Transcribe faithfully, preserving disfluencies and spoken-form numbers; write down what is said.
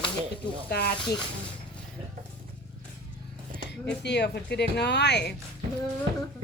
เฮ็ดกระจุกกาจิก เอฟซีว่าเพิ่นคือเด็กน้อย